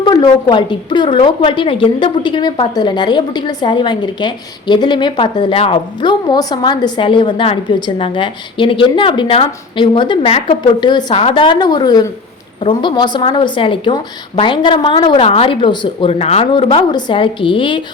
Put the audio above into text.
Low quality. இப்படி ஒரு low quality நான் எந்த புட்டிக்குமே பார்த்ததில்ல. நிறைய புட்டிக்கில் சேரீ வாங்கியிருக்கேன், எதுலையுமே பார்த்ததில்ல. அவ்வளோ மோசமாக இந்த சேலையை வந்து அனுப்பி வச்சுருந்தாங்க. எனக்கு என்ன அப்படின்னா, இவங்க வந்து மேக்கப் போட்டு சாதாரண ஒரு ரொம்ப மோசமான ஒரு சேலைக்கும் பயங்கரமான ஒரு ஆரி ப்ளவுஸு ஒரு 400 ரூபாய் ஒரு சேலைக்கு.